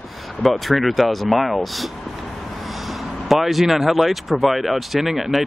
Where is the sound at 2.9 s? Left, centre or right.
Centre.